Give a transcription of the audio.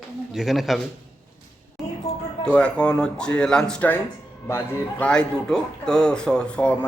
যেখানে খাবে। তো এখন হচ্ছে লাঞ্চ টাইম, বাজে প্রায় 2টো। তো।